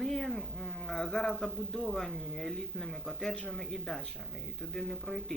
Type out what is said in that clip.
Вони зараз забудовані елітними котеджами і дачами, і туди не пройти.